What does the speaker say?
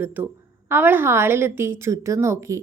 അവൾ ഹാളിലെത്തി ചുറ്റും നോക്കി.